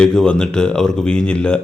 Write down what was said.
വന്നിട്ട് അവർക്ക് വീഞ്ഞില്ല.